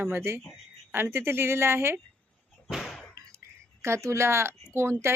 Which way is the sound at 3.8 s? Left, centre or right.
Right.